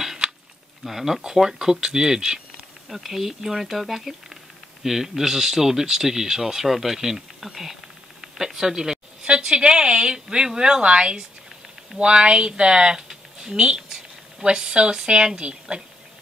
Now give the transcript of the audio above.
No, not quite cooked to the edge. Okay, you want to throw it back in? Yeah, this is still a bit sticky, so I'll throw it back in. Okay, but so delicious. So today we realized why the meat was so sandy. Like,